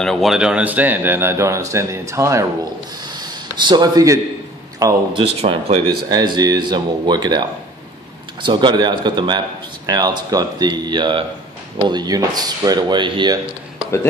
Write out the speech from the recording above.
What I don't understand, and I don't understand the entire rule. So I figured I'll just try and play this as is and we'll work it out. So I've got it out, it's got the maps out, it's got the all the units squared away here. But